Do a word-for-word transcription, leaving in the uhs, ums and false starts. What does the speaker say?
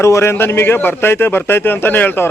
ಆರೂವರೆಯಿಂದ ನಿಮಗೆ ಬರ್ತೈತೆ ಬರ್ತೈತೆ ಅಂತಾನೆ ಹೇಳ್ತಾವ್ರೆ.